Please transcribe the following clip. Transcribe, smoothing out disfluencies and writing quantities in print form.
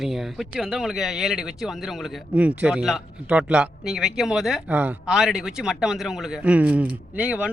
குச்சி வந்து உங்களுக்கு 7 அடி குச்சி வந்துடும் உங்களுக்கு. ம், சரிங்க. டோட்டலாக. நீங்கள் வைக்கும் போது 6 அடி குச்சி மட்டம் வந்துடும் உங்களுக்கு. நீங்கள்.